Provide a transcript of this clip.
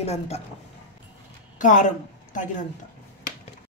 తగినంత, కారం తగినంత.